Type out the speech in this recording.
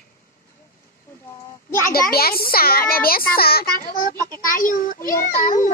Udah biasa, udah biasa. Ditangkep pakai kayu. Ular karung.